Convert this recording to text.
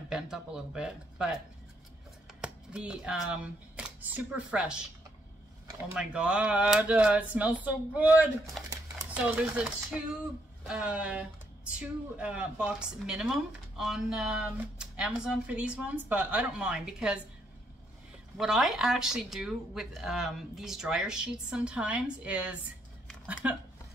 Bent up a little bit, but the Superfresh. Oh my God, it smells so good. So there's a two box minimum on Amazon for these ones, but I don't mind because what I actually do with these dryer sheets sometimes is